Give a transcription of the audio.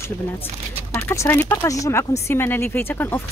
البنات، ما عقلتش راني بارطاجيتو معكم السيمانة اللي فايته، كان offre.